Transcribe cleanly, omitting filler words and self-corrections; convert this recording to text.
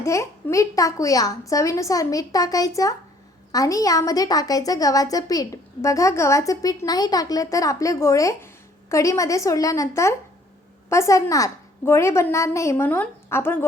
मीठ टाकूया, चवीनुसार मीठ टाकायचं आणि यामध्ये टाकायचं गव्हाचं पीठ. बघा, गव्हाचं पीठ नाही टाकलं तर आपले गोळे कढीमध्ये सोडल्यानंतर पसरणार, गोळे बनणार नाही, म्हणून आपण.